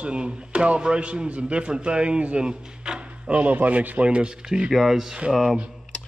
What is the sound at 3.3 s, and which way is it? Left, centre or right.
Speech, right.